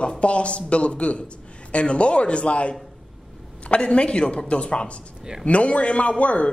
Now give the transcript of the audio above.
A false bill of goods. And the Lord is like, I didn't make you those promises. Yeah. Nowhere in my word.